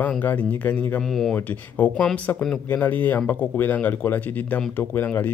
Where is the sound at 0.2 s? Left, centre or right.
Left.